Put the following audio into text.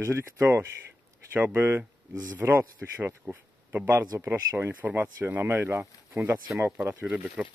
Jeżeli ktoś chciałby zwrot tych środków, to bardzo proszę o informację na maila fundacja@ratujryby.pl.